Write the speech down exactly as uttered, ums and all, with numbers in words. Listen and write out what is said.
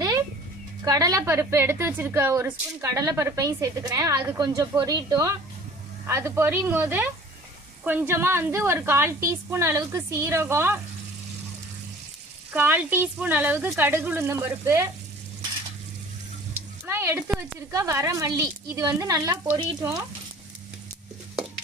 கடலை பருப்பு எடுத்து வச்சிருக்க ஒரு ஸ்பூன் கடலை பருப்பையும் சேர்த்துக்கிறேன். அது கொஞ்சம் பொரியட்டும். அது பொரியும் போது கொஞ்சமாக வந்து ஒரு கால் டீஸ்பூன் அளவுக்கு சீரகம், கால் டீஸ்பூன் அளவுக்கு கடுகு உளுந்தம் பருப்பு, நான் எடுத்து வச்சிருக்க வரமல்லி, இது வந்து நல்லா பொரியட்டும்.